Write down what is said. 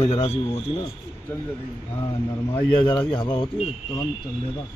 जरा सी वो होती ना, चल जाती। हाँ, नरमाई या जरा सी हवा होती है तुरंत चल देता।